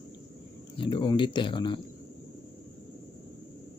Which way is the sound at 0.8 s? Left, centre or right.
Centre.